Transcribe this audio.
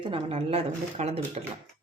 நம்ம நல்லா அதை வந்து கலந்து விட்டுடலாம்.